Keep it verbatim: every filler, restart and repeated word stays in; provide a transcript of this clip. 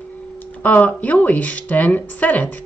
A jóisten szeret.